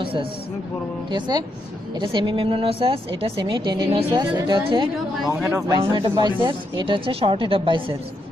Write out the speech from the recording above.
ঠিক আছে? এটা সেমি মেমব্রেনোসাস, এটা সেমি টেন্ডিনোসাস, এটা হচ্ছে long head of long head of biceps, এটা হচ্ছে short head of biceps.